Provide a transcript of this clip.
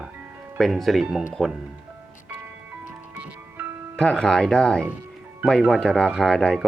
เป็นสิริมงคล ถ้าขายได้ไม่ว่าจะราคาใดก็